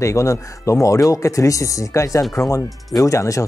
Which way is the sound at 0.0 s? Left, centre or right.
Left.